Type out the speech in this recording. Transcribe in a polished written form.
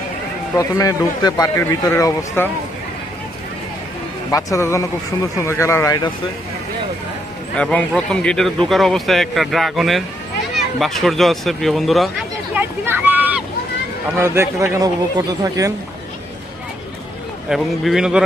প্রথমে ঢুকতে পার্কের ভিতরের অবস্থা, বাচ্চাদের জন্য খুব সুন্দর সুন্দর খেলার রাইড আছে এবং প্রথম গেটের ঢোকার অবস্থায় একটা ড্রাগনের ভাস্কর্য আছে। প্রিয় বন্ধুরা, আপনারা দেখতে থাকেন, উপভোগ করতে থাকেন এবং বিভিন্ন ধরনের।